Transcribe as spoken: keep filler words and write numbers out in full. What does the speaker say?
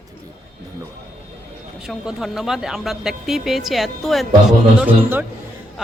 ধন্যবাদ। অসংখ্য ধন্যবাদ। আমরা দেখতেই পেয়েছি এত এত সুন্দর সুন্দর।